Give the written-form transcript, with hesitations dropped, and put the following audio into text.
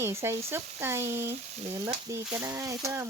ใส่ซุปไก่หรือรสดีก็ได้เพิ่ม